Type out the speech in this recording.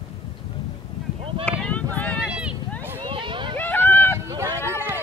You got it, you got it.